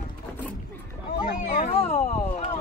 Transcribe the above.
Oh.